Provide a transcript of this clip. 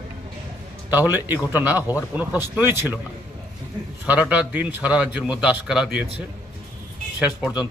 তাহলে এই ঘটনা হওয়ার কোনো প্রশ্নই ছিল না। সারাটা দিন সারা রাজ্যের মধ্যে আশকারা দিয়েছে, শেষ পর্যন্ত।